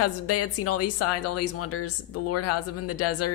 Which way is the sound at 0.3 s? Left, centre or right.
Left.